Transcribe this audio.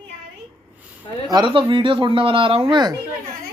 अरे तो वीडियो थोड़ी ना बना रहा हूँ मैं।